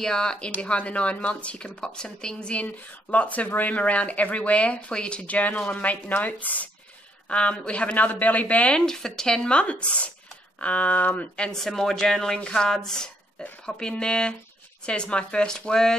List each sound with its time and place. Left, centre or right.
0.0 s speech: centre
0.6 s speech: left
2.5 s speech: left
3.7 s speech: left
5.2 s speech: left
7.2 s speech: left
8.7 s speech: centre
9.5 s speech: left
11.5 s speech: centre
12.4 s speech: left
12.6 s speech: centre